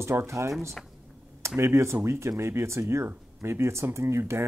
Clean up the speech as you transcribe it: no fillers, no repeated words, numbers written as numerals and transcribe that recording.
Dark times, maybe it's a week and maybe it's a year. Maybe it's something you